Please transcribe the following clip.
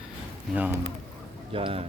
Yan. Diyan.